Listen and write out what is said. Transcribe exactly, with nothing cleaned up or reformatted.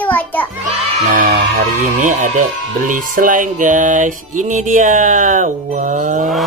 Nah, hari ini ada beli slime guys. Ini dia. Wow.